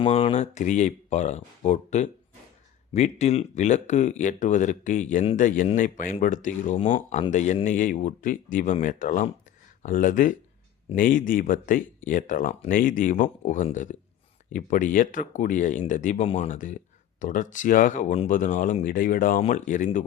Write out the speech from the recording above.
திரியை போட்டு வீட்டில் விளக்கு ஏற்றுவதற்கு எந்த எண்ணெய் பயன்படுத்துகிறோமோ அந்த எண்ணெயை ஊற்றி தீபம் ஏற்றலாம் அல்லது நெய் தீபத்தை ஏற்றலாம். நெய் தீபம் உகந்தது. இப்படி ஏற்றக்கூடிய இந்த தீபமானது தொடர்ச்சியாக 9 நாளும் இடைவிடாமல் எரிந்து.